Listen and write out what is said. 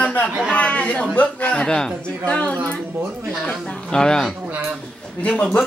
Đi thêm một bước. À, thế à? Đi thêm một bước.